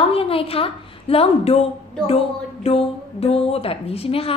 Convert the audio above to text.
องยังไงคะร้องโดโดโดโดแบบนี้ใช่ไหมคะ